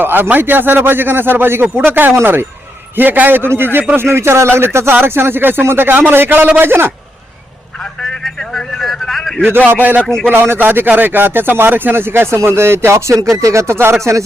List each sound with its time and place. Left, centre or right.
0.0 s a man's voice: right
8.2 s speech: centre
10.2 s a man's voice: right
14.0 s speech: right